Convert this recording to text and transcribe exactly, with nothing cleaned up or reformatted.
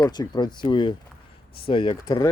Моторчик працює все як треба.